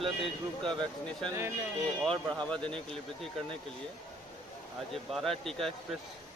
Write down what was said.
Plus age group का vaccination को और बढ़ावा देने के लिए, वृद्धि करने के लिए आज 12 टीका एक्सप्रेस।